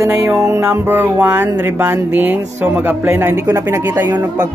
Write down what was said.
Ito na yung number 1 rebonding. So mag-apply na. Hindi ko na pinakita yung pag